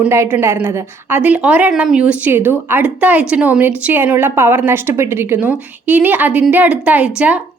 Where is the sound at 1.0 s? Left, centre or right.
Right.